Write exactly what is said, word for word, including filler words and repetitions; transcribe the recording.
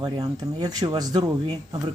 Варіантами. Якщо у вас здорові абрикоси,